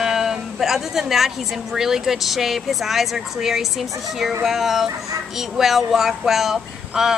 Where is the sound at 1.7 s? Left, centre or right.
Centre.